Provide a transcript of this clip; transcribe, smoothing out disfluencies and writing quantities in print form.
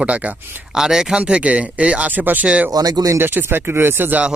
টাকা। আর এখান থেকে এই আশেপাশে অনেকগুলো ইন্ডাস্ট্রিজ ফ্যাক্টরি রয়েছে, যা।